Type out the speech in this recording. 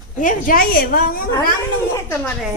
એ જઈએ વા હું રામનું તમારે.